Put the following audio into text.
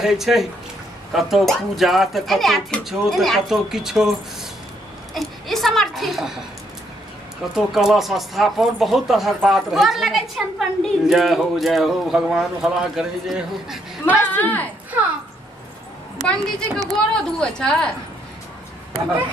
रहै छै, कतौ पूजा तऽ कतौ किछो तऽ कतौ किछो। ई समर्थी कतौ कलश स्थापन, बहुत तरहक बात रहै छै। गोर लगै छनि पंडित। जय हो जय हो, भगवान भला करे, जय हो। माय। हां, पंडित जी के गोरो धुए छै।